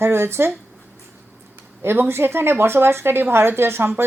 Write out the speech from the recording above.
রয়েছে এবং সেখানে বসবাসকারী ভারতীয় সম্প্রদায়।